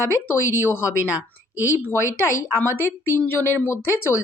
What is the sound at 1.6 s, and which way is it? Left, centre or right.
A woman's voice, left.